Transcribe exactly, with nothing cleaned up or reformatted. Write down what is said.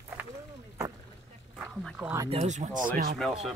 Oh my God, those ones smell. Oh, they smell so.